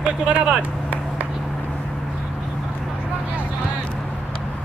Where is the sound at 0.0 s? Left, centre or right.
Right.